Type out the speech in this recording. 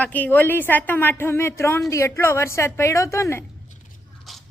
બાકી ઓલી સાતમ આઠમે 3 દી એટલો વરસાદ પડ્યો હતો ને.